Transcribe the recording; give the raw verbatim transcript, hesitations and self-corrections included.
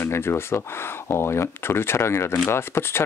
연장지로서 어, 조류 차량이라든가 스포츠 차량.